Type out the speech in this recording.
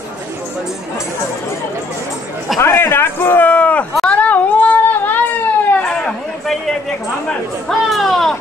अरे डाकू। अरे हूँ, अरे भाई। अरे हूँ कई है, देख, हम। हाँ।